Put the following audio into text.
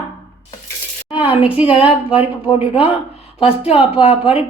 Mixie ஜாரில் பருப்பு போட்டுட்டோம். ஃபஸ்ட்டு பருப்பு.